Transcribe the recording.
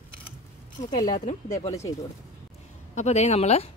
നമുക്ക് എല്ലാത്തിനും ഇതേപോലെ ചെയ്ത് കൊടുക്കാം. അപ്പോൾ അതേ നമ്മൾ